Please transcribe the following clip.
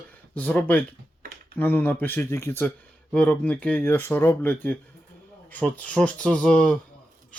Зробити. А ну напишіть, які це виробники є, що роблять і що ж це за.